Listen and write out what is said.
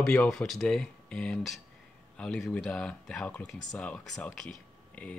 That'll be all for today, and I'll leave you with the Hulk looking Sulky.